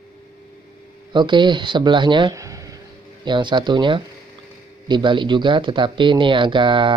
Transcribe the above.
Oke, sebelahnya yang satunya dibalik juga, tetapi ini agak